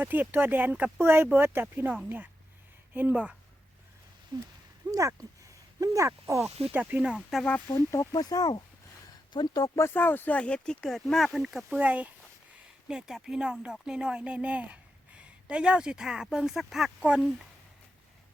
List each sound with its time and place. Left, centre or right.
0.0 s speech: right
4.3 s speech: right
4.9 s speech: right
6.7 s speech: right
7.2 s speech: centre
7.7 s speech: left
8.1 s speech: left
9.7 s speech: left; by 11.8 s centre
11.8 s speech: centre
12.9 s a woman's voice: centre